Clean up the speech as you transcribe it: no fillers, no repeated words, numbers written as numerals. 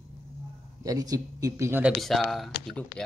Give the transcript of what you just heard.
Jadi TV-nya udah bisa hidup ya.